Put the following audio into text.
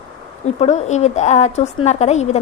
ఇప్పుడు చూస్తున్నారు కదా, ఈ విధంగా.